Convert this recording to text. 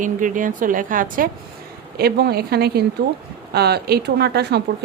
ইনগ্রিডিয়েন্টসও লেখা আছে এবং এখানে কিন্তু এই টোনারটা সম্পর্কে।